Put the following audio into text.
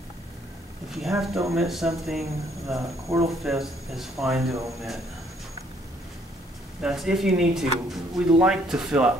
If you have to omit something, the quartal fifth is fine to omit. That's if you need to. We'd like to fill out.